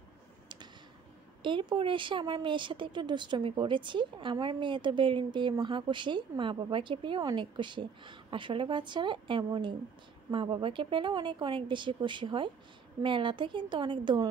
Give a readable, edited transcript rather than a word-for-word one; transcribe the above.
এরপর এসে আমার মেয়ের সাথে একটু দুষ্টুমি করেছি। আমার মেয়ে তো বেলুন পেয়ে মহা খুশি, মা বাবাকে পেয়ে অনেক খুশি। আসলে বাচ্চারা এমনই, মা বাবাকে পেলে অনেক অনেক বেশি খুশি হয়। মেলাতে কিন্তু অনেক দোলনা।